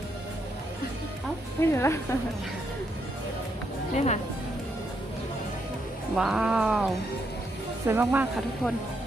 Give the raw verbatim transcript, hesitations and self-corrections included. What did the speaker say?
เอ้าไม่เหลือแล้ว นี่ค่ะ ว้าว สวยมาก ๆ ค่ะทุกคน